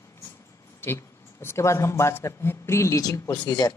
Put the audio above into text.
ठीक, उसके बाद हम बात करते हैं pre leaching procedure.